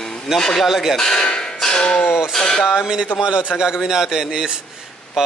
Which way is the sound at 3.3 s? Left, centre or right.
Right.